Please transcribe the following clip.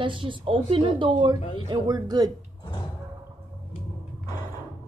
Let's just open the door and we're good.